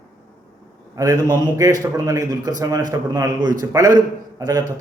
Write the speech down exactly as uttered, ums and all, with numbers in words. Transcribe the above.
അതായത് മമ്മൂക്കയെ ഇഷ്ടപ്പെടുന്ന അല്ലെങ്കിൽ ദുൽഖർ സൽമാനെ ഇഷ്ടപ്പെടുന്ന ആളുകൾ ഒഴിച്ച് പലരും അദ്ദേഹത്തെ.